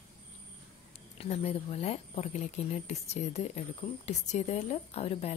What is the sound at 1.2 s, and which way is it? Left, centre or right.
A woman's voice, left.